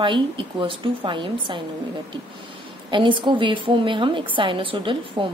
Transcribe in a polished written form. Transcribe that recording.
Phi equals to phi m sine omega t. And इसको wave form में हम एक साइनोसोडल फॉर्म।